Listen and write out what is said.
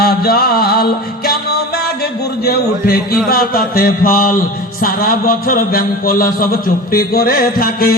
জল, কেন মেঘ গুর্জে উঠে কিবা তাতে ফল? সারা বছর ব্যাংকলা সব চুপটি করে থাকে।